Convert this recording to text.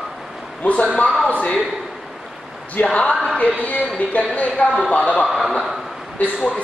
मुसलमानों से जिहाद के लिए निकलने का मुतालबा करना, इसको।